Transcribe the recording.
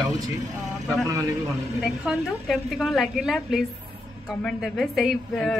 ଯାଉଛି, ଆପଣମାନେ ବି ବନେଇ ଦେଖନ୍ତୁ କେମିତି କ'ଣ ଲାଗିଲା, ପ୍ଲିଜ୍ କମେଣ୍ଟ ଦେବେ। ସେଇ।